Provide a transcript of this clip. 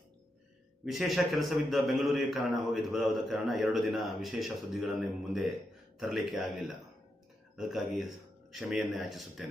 ವಿಶೇಷ ಕೆಲಸವಿದ್ದ ಬೆಂಗಳೂರಿಗೆ ಕಾರಣ ಹೋಗಿ ಹೋದ ಕಾರಣ 2 ದಿನ ವಿಶೇಷ ಸುದ್ದಿಗಳನ್ನು ನಿಮ್ಮ ಮುಂದೆ ತರಲಿಕ್ಕೆ ಆಗಲಿಲ್ಲ. ಅದಕ್ಕಾಗಿ ಕ್ಷಮೆಯನ್ನು ಯಾಚಿಸುತ್ತೇನೆ.